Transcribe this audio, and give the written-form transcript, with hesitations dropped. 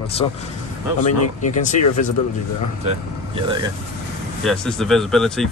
So, I mean, you can see your visibility there. Yeah, there you go. Yes, this is the visibility.